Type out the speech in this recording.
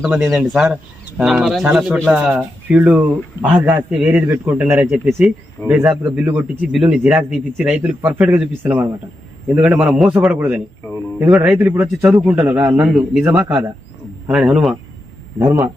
కొంతమంది ఏంటంటే సార్, చాలా చోట్ల ఫీల్డ్ బాగా కాస్తే వేరేది పెట్టుకుంటున్నారని చెప్పేసి బేజాబ్గా బిల్లు కొట్టించి బిల్లుని జిరాక్స్ తీపిచ్చి రైతులకు పర్ఫెక్ట్ గా చూపిస్తున్నాం అనమాట. ఎందుకంటే మనం మోసపడకూడదని. ఎందుకంటే రైతులు ఇప్పుడు వచ్చి చదువుకుంటున్నారు, నందు నిజమా కాదా, అలానే హనుమ ధర్మ.